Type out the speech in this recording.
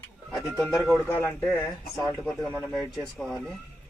అది తొందరగా ఉడకాలంటే సాల్ట్ కొద్దిగా మనం యాడ్ చేసుకోవాలి.